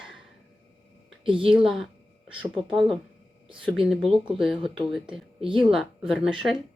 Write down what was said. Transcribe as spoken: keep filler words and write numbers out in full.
Їла, що попало, собі не було коли готувати. Їла вермишель.